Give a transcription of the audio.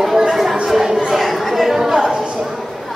谢谢。